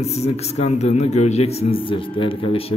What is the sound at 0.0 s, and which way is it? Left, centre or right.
A man's voice, left.